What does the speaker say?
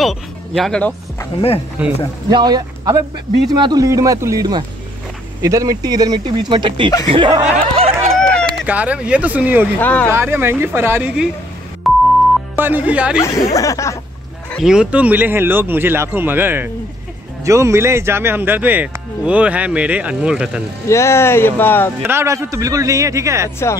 यहाँ खड़ा हो। मैं? अच्छा। यहाँ आओ, यहाँ। अबे बीच में आ, तू लीड में, तू लीड में। इधर मिट्टी, इधर मिट्टी, बीच में टट्टी। कार्य ये तो सुनी होगी। हाँ। कार्य महंगी फरारी की, पानी की यारी। यूं तो मिले हैं लोग मुझे लाखों, मगर जो मिले इस जामे हमदर्द में वो है मेरे अनमोल रतन। ये बात। शराब राजपूत तो बिल्कुल नहीं है, ठीक है। अच्छा।